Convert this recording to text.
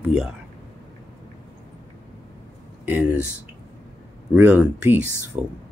We are. And it's real and peaceful.